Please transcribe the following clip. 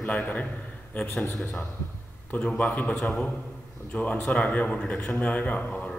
करें एब्सेंस के साथ, तो जो बाकी बचा वो जो आंसर आ गया वो डिडक्शन में आएगा और।